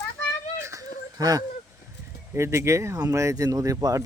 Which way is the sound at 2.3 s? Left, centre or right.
Right.